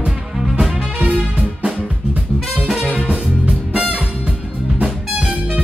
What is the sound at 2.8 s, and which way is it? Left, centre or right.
Music, right.